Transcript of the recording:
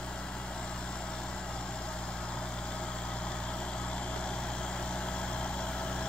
(no speech)